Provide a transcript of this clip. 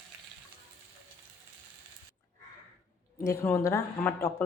দেখুন বন্ধুরা, আমার টক।